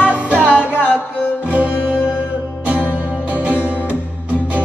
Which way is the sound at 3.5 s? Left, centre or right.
Left.